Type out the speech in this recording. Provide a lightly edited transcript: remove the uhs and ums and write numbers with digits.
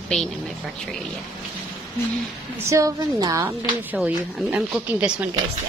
Pain in my fracture area. So for now, I'm gonna show you. I'm cooking this one, guys.